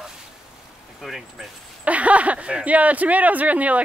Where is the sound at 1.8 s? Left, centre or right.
Right.